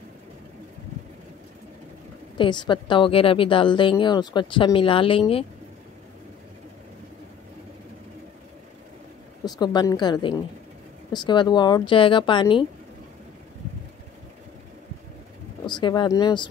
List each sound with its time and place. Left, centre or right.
2.3 s a woman's voice: centre
9.4 s a woman's voice: centre
15.6 s speech: centre